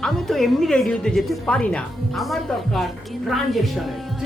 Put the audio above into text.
আমি তো এমনি রেডিওতে যেতে পারি না, আমার দরকার ট্রানজেকশনের।